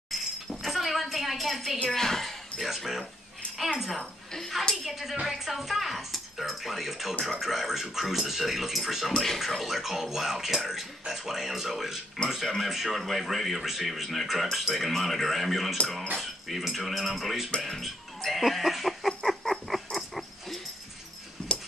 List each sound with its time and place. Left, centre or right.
0.1 s a sound: centre
1.9 s speech: centre
4.0 s a woman's voice: centre
4.8 s speech: centre
17.6 s music: centre
19.0 s a sound: centre
21.4 s dog: left